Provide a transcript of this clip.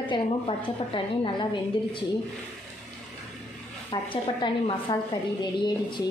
உருளைக்கிழங்கும் பச்சை பட்டாணியும் நல்லா வெந்துடுச்சு. பச்சை பட்டாணி மசால் கறி ரெடி ஆயிடுச்சு.